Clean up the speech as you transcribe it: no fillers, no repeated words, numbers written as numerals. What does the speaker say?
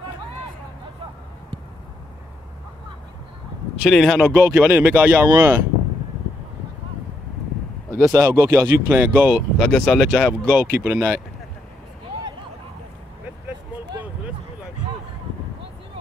She didn't have no goalkeeper. I didn't make all y'all run. I guess I have goalkeeper. You playing goal. I guess I'll let y'all have a goalkeeper tonight. Let's play small goals. Let's do like shoes.